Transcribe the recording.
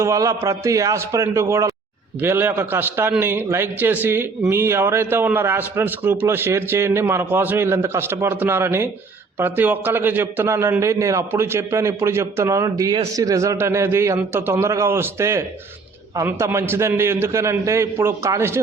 వల్ల ప్రతి యాస్పిరెంట్ కూడా వీళ్ళ యొక్క కష్టాన్ని లైక్ చేసి మీ ఎవరైతే ఉన్నారో ఆస్పిరెంట్స్ గ్రూప్లో షేర్ చేయండి. మన కోసం వీళ్ళు ఎంత కష్టపడుతున్నారని ప్రతి ఒక్కరికి చెప్తున్నానండి. నేను అప్పుడు చెప్పాను, ఇప్పుడు చెప్తున్నాను. డిఎస్సి రిజల్ట్ అనేది ఎంత తొందరగా వస్తే అంత మంచిదండి. ఎందుకనంటే ఇప్పుడు కానిస్టేబుల్.